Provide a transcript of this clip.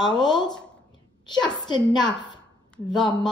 Just enough the